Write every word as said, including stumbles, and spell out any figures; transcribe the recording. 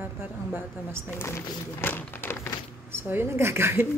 Para ang bata mas naiintindihan. So, yun ang gagawin.